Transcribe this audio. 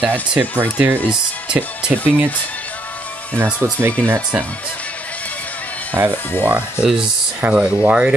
That tip right there is tipping it, and that's what's making that sound. I have it wired. This is how I wired.